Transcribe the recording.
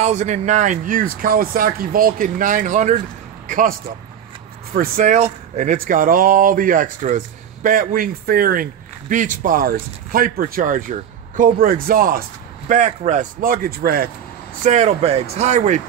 2009 used Kawasaki Vulcan 900 custom for sale, and it's got all the extras. Batwing fairing, beach bars, hypercharger, Cobra exhaust, backrest, luggage rack, saddlebags, highway